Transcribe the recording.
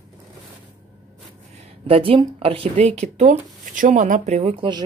Дадим орхидейке то, в чем она привыкла жить.